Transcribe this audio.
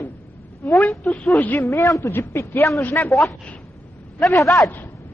Muito surgimento de pequenos negócios. Não é verdade?